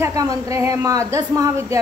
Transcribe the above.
का मंत्र है माँ 10 महाविद्या।